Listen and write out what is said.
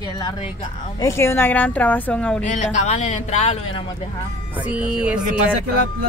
Que la regamos. Es que hay una gran trabazón ahorita. En la cabana, en la entrada lo hubiéramos dejado. Sí, es cierto. Lo que pasa es que